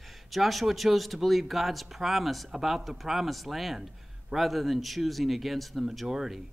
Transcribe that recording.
Joshua chose to believe God's promise about the promised land rather than choosing against the majority.